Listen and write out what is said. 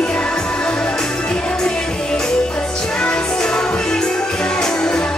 It was just a weekend.